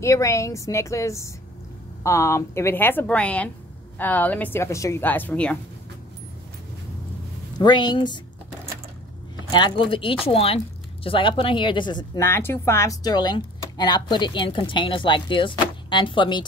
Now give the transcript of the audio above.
Earrings, necklace. If it has a brand, let me see if I can show you guys from here. Rings. And I go to each one, just like I put on here. This is 925 sterling. And I put it in containers like this. And for me